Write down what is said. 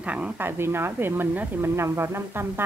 Thẳng, tại vì nói về mình á, thì mình nằm vào năm tam tai.